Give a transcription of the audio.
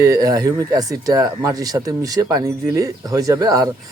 Humic অ্যাসিডটা মাটির সাথে মিশিয়ে পানি দিলেই হয়ে যাবে। আর